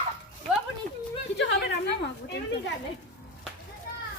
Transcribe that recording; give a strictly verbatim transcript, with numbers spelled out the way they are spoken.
কিছু হবে না, আমরা মাখবো।